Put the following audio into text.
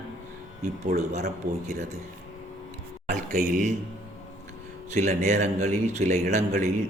இப்பொழுது வரப்போகிறது. வாழ்க்கையில் சில நேரங்களில் சில இடங்களில்.